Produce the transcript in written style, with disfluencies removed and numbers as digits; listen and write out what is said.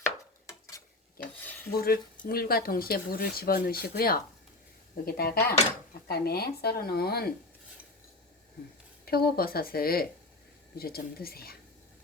이렇게 물과 동시에 물을 집어넣으시고요. 여기다가 아까에 썰어놓은 표고버섯을 위로 좀 넣으세요.